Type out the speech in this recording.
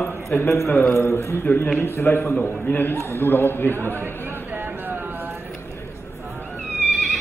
Elle-même fille de Linamix et Life on the Road. Linamix, d'où la robe grise, bien sûr.